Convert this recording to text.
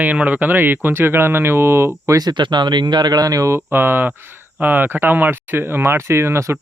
ಏನು ಮಾಡ್ಬೇಕಂದ್ರೆ, ಈ ಕುಂಚಿಗೆಗಳನ್ನು ನೀವು ಕೊಯ್ಸಿದ ತಕ್ಷಣ, ಅಂದರೆ ಹಿಂಗಾರಗಳನ್ನ ನೀವು ಕಟಾವು ಮಾಡಿಸಿ ಮಾಡಿಸಿ ಇದನ್ನು ಸುಟ್ಟು.